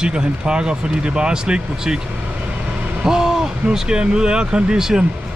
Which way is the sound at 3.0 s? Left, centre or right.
Centre.